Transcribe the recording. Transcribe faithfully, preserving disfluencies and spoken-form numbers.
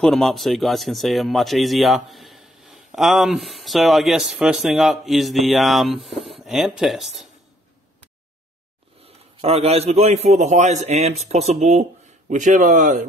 Put them up so you guys can see them much easier. Um, so I guess first thing up is the um, amp test. Alright guys, we're going for the highest amps possible, whichever